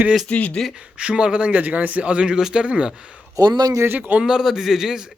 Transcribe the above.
Prestige'di. Şu markadan gelecek. Hani size az önce gösterdim ya. Ondan gelecek. Onları da dizeceğiz.